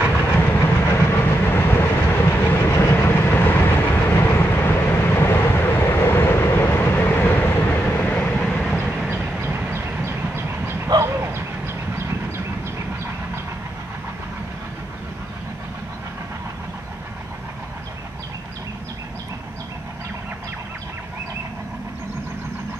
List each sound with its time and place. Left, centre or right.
0.4 s train: left
8.4 s vehicle: centre
9.4 s train: right
11.1 s a sound: right